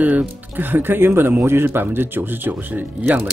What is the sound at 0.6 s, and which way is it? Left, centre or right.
Speech, right.